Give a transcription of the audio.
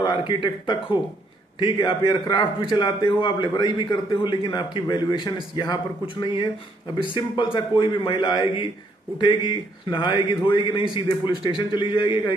Architect तक हो, ठीक है, आप एयरक्राफ्ट भी चलाते हो, आप लेबराई भी करते हो, लेकिन आपकी वैल्यूएशन यहाँ पर कुछ नहीं है। अभी सिंपल सा कोई भी महिला आएगी, उठेगी, नहाएगी धोएगी नहीं, सीधे पुलिस स्टेशन चली जाएगी।